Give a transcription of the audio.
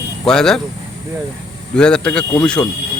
কয় হাজার? 2000 টাকা কমিশন।